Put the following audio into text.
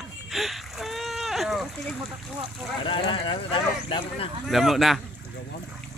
Damo na. Damo na.